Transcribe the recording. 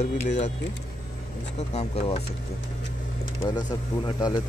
भी ले जाके इसका काम करवा सकते हो। पहले सब टूल हटा लेता।